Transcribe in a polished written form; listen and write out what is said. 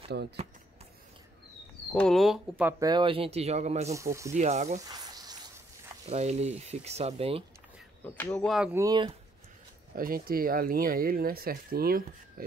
Colou o papel, a gente joga mais um pouco de água para ele fixar bem. Pronto, jogou a aguinha, a gente alinha ele, né, certinho.